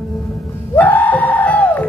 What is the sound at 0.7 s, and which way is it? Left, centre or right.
Music, left.